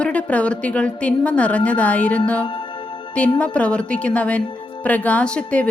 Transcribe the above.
അവരുടെ പ്രവൃത്തികൾ തിന്മ നിറഞ്ഞതായിരുന്നു. തിന്മ പ്രവർത്തിക്കുന്നവൻ പ്രകാശത്തെ